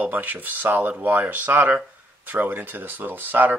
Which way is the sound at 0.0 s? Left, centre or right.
Right.